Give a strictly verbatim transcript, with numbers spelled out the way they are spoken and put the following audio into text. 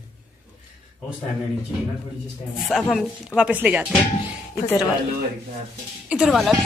उस टाइम में नीचे ना थोड़ी जिस टाइम। अब हम वापस ले जाते हैं इधर वाला, इधर वाला।